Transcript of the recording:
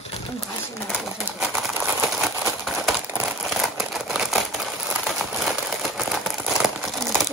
I'm classy.